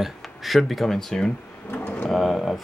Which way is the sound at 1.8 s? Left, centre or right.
Left.